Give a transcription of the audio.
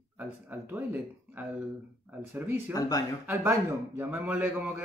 al toilet, al servicio. Al baño. Al baño, llamémosle como.